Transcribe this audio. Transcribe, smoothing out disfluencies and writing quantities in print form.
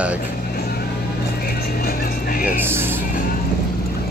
Yes.